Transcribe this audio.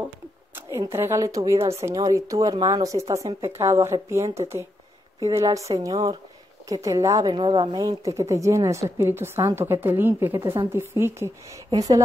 Entrégale tu vida al Señor. Y tú, hermano, si estás en pecado, arrepiéntete. Pídele al Señor que te lave nuevamente, que te llene de su Espíritu Santo, que te limpie, que te santifique. Esa es la